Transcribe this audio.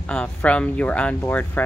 from your onboard